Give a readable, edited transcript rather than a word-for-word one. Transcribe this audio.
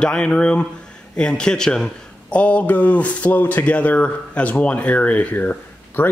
Dining room and kitchen all go flow together as one area here.